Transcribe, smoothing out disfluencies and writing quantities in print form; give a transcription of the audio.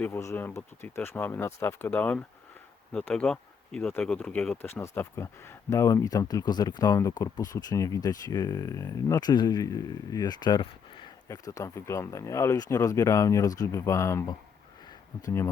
Włożyłem, bo tutaj też mamy nadstawkę dałem do tego i do tego drugiego też nadstawkę dałem i tam tylko zerknąłem do korpusu, czy nie widać, no czy jest czerw, jak to tam wygląda, nie? Ale już nie rozbierałem, nie rozgrzebywałem, bo no to nie ma.